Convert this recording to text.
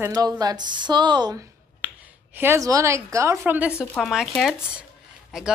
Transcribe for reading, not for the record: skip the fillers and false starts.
And all that. So here's what I got from the supermarket. I got